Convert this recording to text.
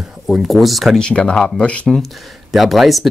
und großes Kaninchen gerne haben möchten. Der Preis